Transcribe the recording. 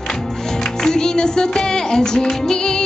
次のステージに。